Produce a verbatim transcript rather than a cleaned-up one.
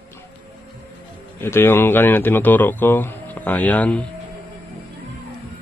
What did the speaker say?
Ito yung kanina tinuturo ko. Ayan.